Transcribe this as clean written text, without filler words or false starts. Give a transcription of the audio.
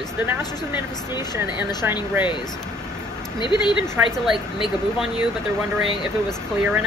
The Masters of Manifestation and the Shining Rays. Maybe they even tried to like make a move on you, but they're wondering if it was clear enough.